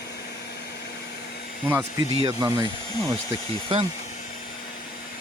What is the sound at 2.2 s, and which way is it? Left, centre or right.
Speech, centre.